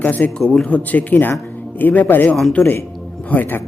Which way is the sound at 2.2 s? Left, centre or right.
Centre.